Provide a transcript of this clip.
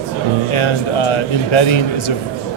And embedding is a